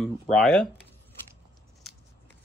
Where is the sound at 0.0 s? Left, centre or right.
Centre.